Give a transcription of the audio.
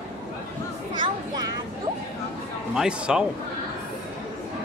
Salgado. Mais sal?